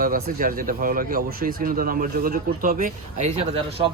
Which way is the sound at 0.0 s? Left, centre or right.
Right.